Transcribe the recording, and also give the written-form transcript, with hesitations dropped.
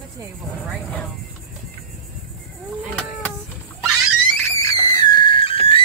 The table right now. Anyways.